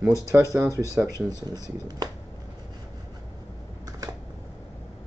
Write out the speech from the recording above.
Most touchdowns, receptions in a season.